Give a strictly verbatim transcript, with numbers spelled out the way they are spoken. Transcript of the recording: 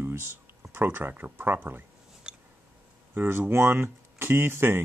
Use a protractor properly. There's one key thing.